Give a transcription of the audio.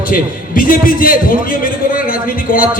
BJP যে ধর্মীয় মেরুকরণের রাজনীতি করাচ্ছে।